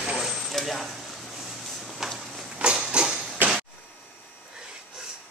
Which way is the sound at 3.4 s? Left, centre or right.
Right.